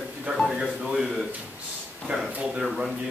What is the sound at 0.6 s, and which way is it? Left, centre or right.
Speech, centre.